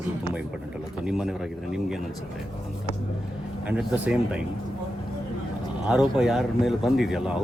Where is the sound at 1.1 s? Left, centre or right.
Centre.